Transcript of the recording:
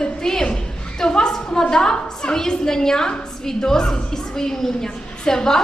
Тим, хто вас вкладав свої знання, свій досвід і свої вміння. Це ваш.